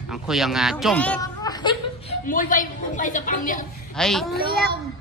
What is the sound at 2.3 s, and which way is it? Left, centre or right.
A woman's voice, left.